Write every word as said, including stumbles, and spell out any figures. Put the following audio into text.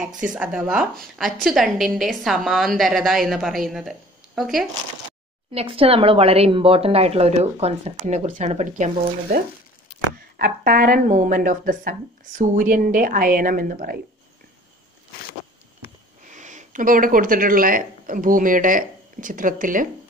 Axis അഥവാ അച്ചുതണ്ടിന്റെ സമാന്തരത എന്ന് പറയുന്നത്. ഓക്കെ, നെക്സ്റ്റ് നമ്മൾ വളരെ ഇമ്പോർട്ടന്റ് ആയിട്ടുള്ള ഒരു കോൺസെപ്റ്റിനെ കുറിച്ചാണ് പഠിക്കാൻ പോകുന്നത്. Apparent movement of the sun, സൂര്യന്റെ അയനം എന്ന് പറയും. അപ്പോൾ ഇവിടെ കൊടുത്തിട്ടുള്ള ഭൂമിയുടെ ചിത്രത്തിൽ.